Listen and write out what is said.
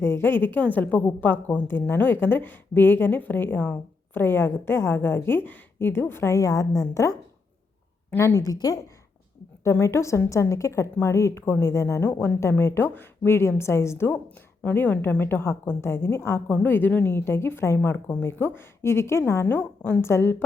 ಈಗ ಇದಕ್ಕೆ ಒಂದು ಸ್ವಲ್ಪ ಉಪ್ಪು ಹಾಕ್ಕೊತೀನಿ ನಾನು, ಯಾಕಂದರೆ ಬೇಗನೆ ಫ್ರೈ ಆಗುತ್ತೆ. ಹಾಗಾಗಿ ಇದು ಫ್ರೈ ಆದ ನಂತರ ನಾನು ಇದಕ್ಕೆ ಟೊಮೆಟೊ ಸಣ್ಣ ಸಣ್ಣಕ್ಕೆ ಕಟ್ ಮಾಡಿ ಇಟ್ಕೊಂಡಿದ್ದೆ ನಾನು. ಒಂದು ಟೊಮೆಟೊ ಮೀಡಿಯಮ್ ಸೈಜ್ದು ನೋಡಿ, ಒಂದು ಟೊಮೆಟೊ ಹಾಕ್ಕೊತಾ ಇದ್ದೀನಿ. ಹಾಕ್ಕೊಂಡು ಇದನ್ನು ನೀಟಾಗಿ ಫ್ರೈ ಮಾಡ್ಕೊಬೇಕು. ಇದಕ್ಕೆ ನಾನು ಒಂದು ಸ್ವಲ್ಪ.